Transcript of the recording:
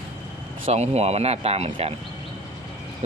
สองหัวมันหน้าตาเหมือนกัน